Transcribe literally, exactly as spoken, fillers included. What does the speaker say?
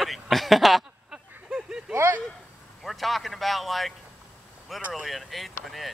What? We're talking about like literally an eighth of an inch.